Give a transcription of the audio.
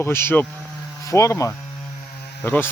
Щоб форма.